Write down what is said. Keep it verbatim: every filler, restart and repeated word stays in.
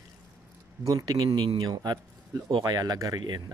Guntingin ninyo at o kaya lagariin.